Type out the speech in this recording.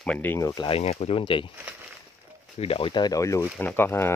Mình đi ngược lại nha cô chú anh chị. Cứ đổi tới đổi lui cho nó có.